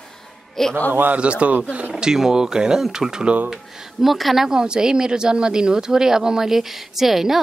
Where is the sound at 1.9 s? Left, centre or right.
Centre.